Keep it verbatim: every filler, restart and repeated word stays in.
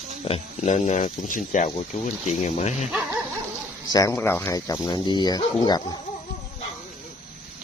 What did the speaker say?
À, nên cũng xin chào cô chú anh chị ngày mới ha. Sáng bắt đầu hai chồng nên đi cuốn gặp.